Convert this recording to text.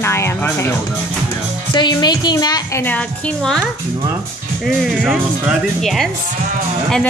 I am. I'm the older. Yeah. So you're making that in a quinoa? Quinoa is almost ready. Yes. And